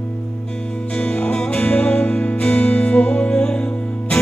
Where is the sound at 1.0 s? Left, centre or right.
Left.